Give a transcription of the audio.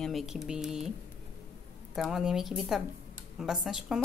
Make Be. Então, a linha Make Be tá com bastante promoção.